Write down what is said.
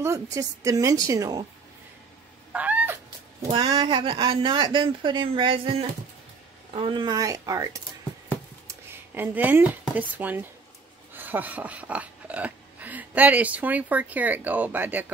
Look, just dimensional. Why haven't I not been putting resin on my art? And then this one. That is 24 karat gold by